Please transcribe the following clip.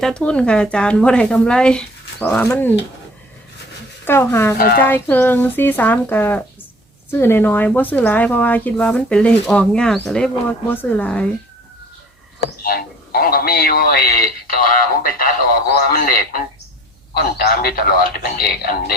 แต่ทุนค่ะอาจารย์บ่ได้กำไร เพราะว่ามัน95ก็จ่ายเครื่อง43ก็ซื้อน้อยๆบ่ซื้อหลายเพราะว่าคิดว่ามันเป็นเลขออกยากก็เลยบ่ซื้อหลาย ผมก็มีอยู่ไอ้ตัวหาผมไปตัดออกเพราะว่ามันเด็กมันคนตามอยู่ตลอดเป็นเอกอัน